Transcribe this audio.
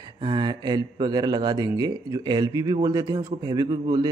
LP वगैरह लगा देंगे, जो एलपी भी बोल देते हैं उसको फेविक्विक बोल।